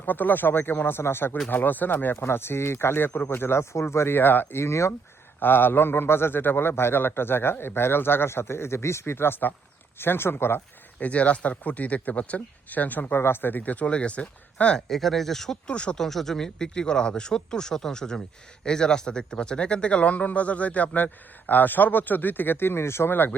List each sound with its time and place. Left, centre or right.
0.0 s a man's voice: left
5.4 s a man's voice: left
11.0 s speech: left
13.1 s speech: left; by 14.8 s centre
14.8 s speech: centre
16.0 s speech: centre; by 23.4 s left